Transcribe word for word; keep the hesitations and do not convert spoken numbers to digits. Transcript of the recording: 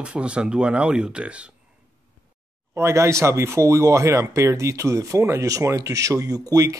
Headphones and do an audio test. Alright guys, uh, before we go ahead and pair this to the phone, I just wanted to show you quick.